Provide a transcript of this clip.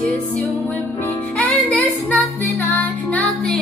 Just you and me, and there's nothing.